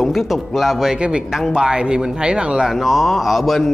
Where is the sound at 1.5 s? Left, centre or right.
Centre.